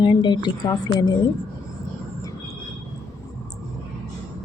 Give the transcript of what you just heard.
Mandatory coffee అనేది.